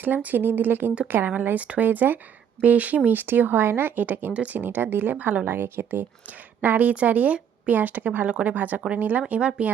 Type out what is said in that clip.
চিনি দিলে কিন্তু ক্যারামেলাইজড হয়ে যায়, বেশি মিষ্টি হয় না, এটা কিন্তু চিনিটা দিলে ভালো লাগে খেতে। নাড়িয়ে চাড়িয়ে পেঁয়াজটাকে ভালো করে ভাজা করে নিলাম। এবার পেঁয়াজ।